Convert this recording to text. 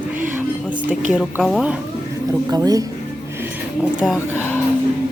Ось такі рукави. Отак.